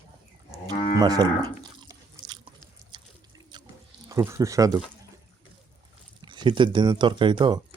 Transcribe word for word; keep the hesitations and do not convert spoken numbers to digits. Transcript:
মাশাআল্লাহ, খুব সুস্বাদু। শীতের দিনের তরকারি তো।